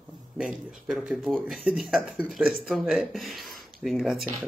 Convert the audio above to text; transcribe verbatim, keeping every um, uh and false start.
Meglio, spero che voi vediate presto me. Ringrazio ancora.